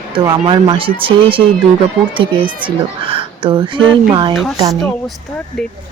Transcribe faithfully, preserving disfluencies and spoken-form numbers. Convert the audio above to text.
তো আমার মাসির ছেলে সেই দুর্গাপুর থেকে এসেছিল, তো সেই মায়ের টানে। অবস্থা।